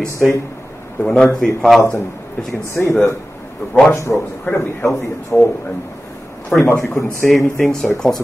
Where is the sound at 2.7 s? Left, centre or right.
Left.